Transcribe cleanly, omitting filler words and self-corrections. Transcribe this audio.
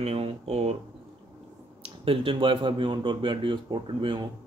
में हो और built in wifi भी हो, Dolby audio supported भी हो।